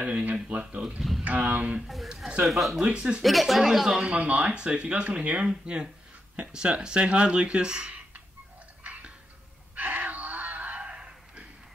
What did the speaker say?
I only have a black dog. But Lucas still lives on my mic, so if you guys want to hear him, yeah. So say hi, Lucas.